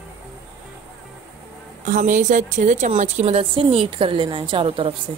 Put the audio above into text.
हमें इसे अच्छे से चम्मच की मदद से नीट कर लेना है चारों तरफ से।